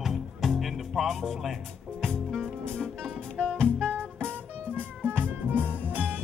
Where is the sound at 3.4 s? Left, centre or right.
Left.